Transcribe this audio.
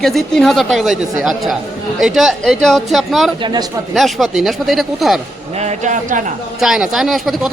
KG 3000 টাকা যাইতেছে। আচ্ছা, এটা হচ্ছে আপনার নাশপাতি। নাশপাতি এটা কোথার? না, এটা চায়না। চায়না। চায়না নাশপাতি কত?